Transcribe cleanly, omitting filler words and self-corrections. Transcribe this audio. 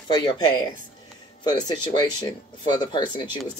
For your past, for the situation, for the person that you was